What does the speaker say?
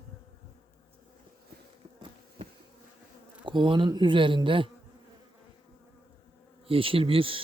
Kovanın üzerinde yeşil bir